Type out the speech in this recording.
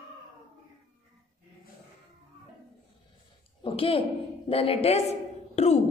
Okay, then it is true.